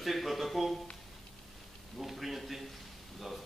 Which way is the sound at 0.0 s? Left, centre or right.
Centre.